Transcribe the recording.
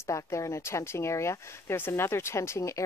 Back there in a tenting area. There's another tenting area.